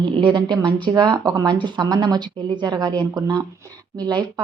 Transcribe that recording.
లేదంటే మంచిగా ఒక మంచి సంబంధం వచ్చి పెళ్లి జరగాలి అనుకున్నా, మీ లైఫ్.